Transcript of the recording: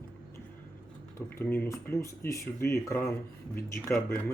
Тобто мінус-плюс, і сюди екран від GKBMS.